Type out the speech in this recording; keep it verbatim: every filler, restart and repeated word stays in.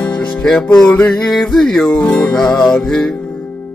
Just can't believe that you're not here.